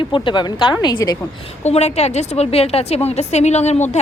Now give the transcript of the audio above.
পড়তে পারবেন। কারণ এই যে দেখুন, কোমরে একটা অ্যাডজাস্টেবল বেল্ট আছে এবং এটা সেমি লং এর মধ্যে।